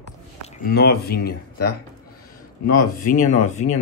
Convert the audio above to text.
Novinha, tá? Novinha, novinha,